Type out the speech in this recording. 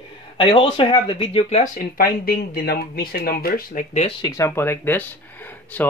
I also have the video class in finding the missing numbers like this, example like this. So